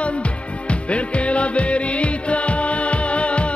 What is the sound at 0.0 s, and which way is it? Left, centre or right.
Music, left.